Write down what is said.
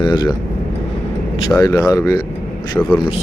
Çaylı harbi şoförmüş.